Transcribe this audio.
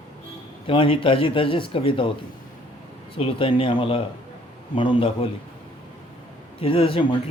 तेव्हा ही ताजी ताजीच कविता होती. सुलूताईंनी आम्हाला म्हणून दाखवली. तिने जशी म्हटली.